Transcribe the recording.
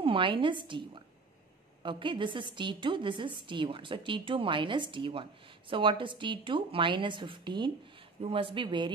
Minus T1. Okay, this is T2, this is T1. So T2 minus T1. So what is T2? Minus 15. You must be very